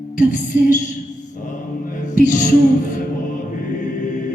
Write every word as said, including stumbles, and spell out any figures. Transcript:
Та все ж пішов.